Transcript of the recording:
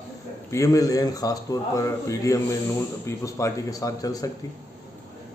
PMLN ख़ास तौर पर PDM में नून पीपल्स पार्टी के साथ चल सकती?